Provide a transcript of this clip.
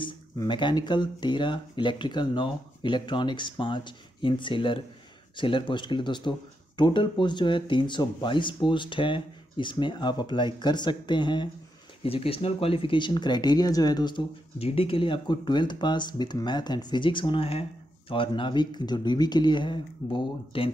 Mechanical 13, electrical 9, electronics 5 इन seller post के लिए दोस्तों। टोटल पोस्ट जो है 322 पोस्ट है, इसमें आप अप्लाई कर सकते हैं। Educational qualification criteria जो है दोस्तों, जीडी के लिए आपको 12th pass with math and physics होना है और नाविक जो डीबी के लिए है वो 10th।